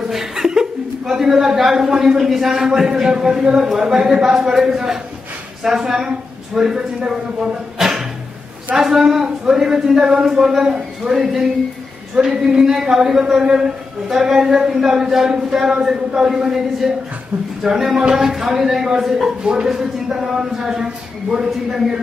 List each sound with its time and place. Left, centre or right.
0.1 s chuckle: centre
0.5 s a woman's voice: centre
7.8 s a sound: centre
8.7 s speech: centre
19.2 s speech: right